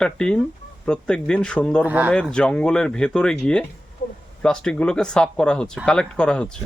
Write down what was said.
একটা টিম প্রত্যেক দিন সুন্দরবনের জঙ্গলের ভেতরে গিয়ে প্লাস্টিকগুলোকে সাফ করা হচ্ছে, কালেক্ট করা হচ্ছে।